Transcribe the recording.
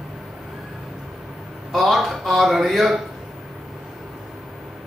8 Aranyak.